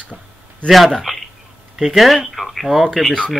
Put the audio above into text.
का ज़्यादा, ठीक है। ओके, बिस्मिल्लाह।